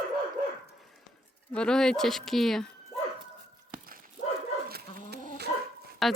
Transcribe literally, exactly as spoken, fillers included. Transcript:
Вороги тяжкі. А.